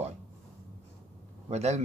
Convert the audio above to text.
بدل.